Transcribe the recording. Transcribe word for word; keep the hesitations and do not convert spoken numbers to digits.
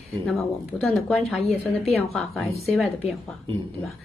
那么我们不断的观察叶酸的变化和 H C Y 的变化，嗯，对吧？